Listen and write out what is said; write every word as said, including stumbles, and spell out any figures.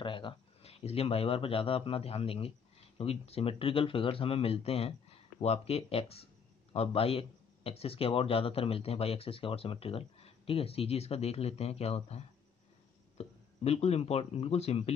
रहेगा, इसलिए हम वाई बार पर ज़्यादा अपना ध्यान देंगे, क्योंकि सिमेट्रिकल फिगर्स हमें मिलते हैं वो आपके एक्स और वाई एक्सिस के अबाउट ज़्यादातर मिलते हैं, वाई एक्सिस के अबाउट सिमेट्रिकल, ठीक है। सी जी इसका देख लेते हैं क्या होता है। तो बिल्कुल इम्पोर्टेंट, बिल्कुल सिंपल।